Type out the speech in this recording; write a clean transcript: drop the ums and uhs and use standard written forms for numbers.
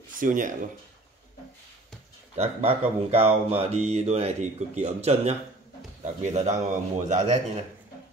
Siêu nhẹ luôn. Các bác ở vùng cao mà đi đôi này thì cực kỳ ấm chân nhá. Đặc biệt là đang vào mùa giá rét như này.